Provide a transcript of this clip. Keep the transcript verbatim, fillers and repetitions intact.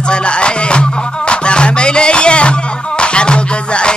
ጸላኤ ጣዕመይለየ ሓርቦ ገዛኤ።